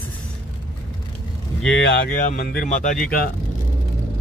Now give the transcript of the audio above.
ये आ गया मंदिर माता जी का।